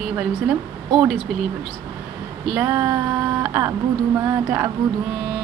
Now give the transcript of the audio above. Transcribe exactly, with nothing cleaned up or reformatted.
Wasallam, O disbelievers. La a'budu ma ta'budun.